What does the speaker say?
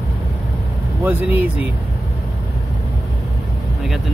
Wasn't easy. I got the